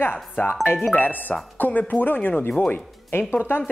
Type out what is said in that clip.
Ragazza è diversa, come pure ognuno di voi. È importante.